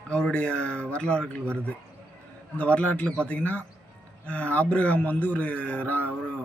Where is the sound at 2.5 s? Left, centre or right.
Centre.